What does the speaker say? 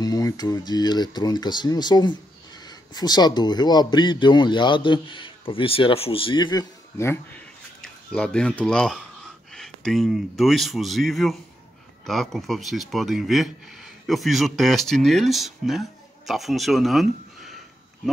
Muito de eletrônica assim, eu sou um fuçador. Eu abri, dei uma olhada para ver se era fusível, né? Lá dentro lá tem dois fusíveis, tá? Conforme vocês podem ver. Eu fiz o teste neles, né? Tá funcionando.